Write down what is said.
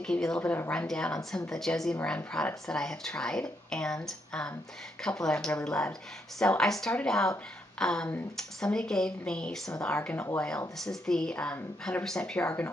Give you a little bit of a rundown on some of the Josie Maran products that I have tried and a couple that I've really loved. So I started out, somebody gave me some of the argan oil. This is the 100% pure argan